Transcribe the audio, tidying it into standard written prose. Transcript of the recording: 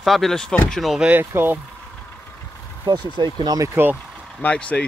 Fabulous functional vehicle, plus it's economical, makes these